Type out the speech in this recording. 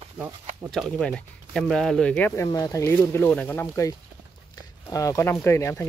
Đó, một chậu như vậy này. Em lười ghép, em thanh lý luôn cái lô này có 5 cây. Có 5 cây này em thanh.